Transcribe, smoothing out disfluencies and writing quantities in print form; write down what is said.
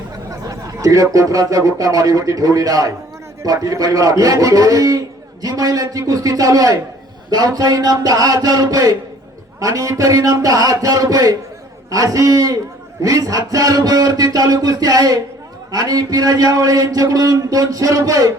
तिकडे कोपराचा गोट्टा माडीवरती ठेवलेला आहे. पाटील पैलवान या ठिकाणी जी महिलांची कुस्ती चालू आहे, गावचा इनाम 10,000 रुपये आणि इतर इनाम 10,000 रुपये, अशी 20,000 रुपये वरती चालू कुस्ती आहे. आणि पिराजी आवळे यांच्याकडून 200 रुपये.